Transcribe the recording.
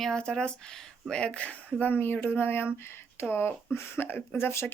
Miała teraz, bo jak z wami rozmawiam, to zawsze.